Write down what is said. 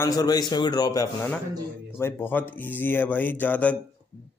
500 रुपये इसमें भी ड्रॉप है अपना ना। तो भाई बहुत ईजी है भाई, ज़्यादा।